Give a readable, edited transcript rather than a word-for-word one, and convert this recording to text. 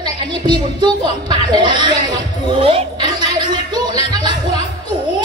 อันนี้พี่บุญสู้ของป่าได้ละ ของกู อันนี้บุญสู้ รัก ของกู